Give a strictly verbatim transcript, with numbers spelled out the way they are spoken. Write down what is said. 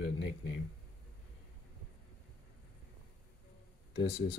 A nickname. This is